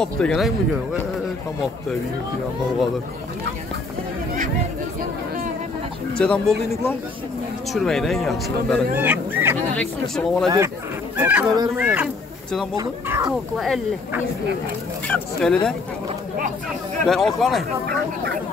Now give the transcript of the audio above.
Degan bugun. Qolmabdi bugun piyon novg'adir. Nechadan bo'ldi iniklar? Tushirmayin eng yaxshi ben beraman. Assalomu alaykum. Ortiga bermayman. Nechadan bo'ldi? Tovuqlar 50. 50'den. Ben oqlarni.